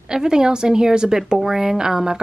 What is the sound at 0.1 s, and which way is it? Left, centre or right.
A woman's voice, centre.